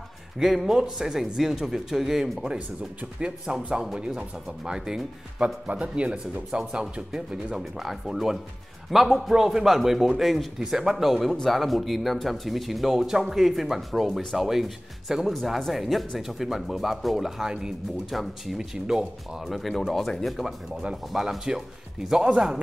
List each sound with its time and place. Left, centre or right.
0.4 s speech: centre
3.2 s speech: centre
5.7 s speech: right
7.5 s speech: centre
18.1 s speech: centre